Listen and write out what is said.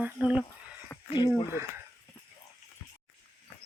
Dulu.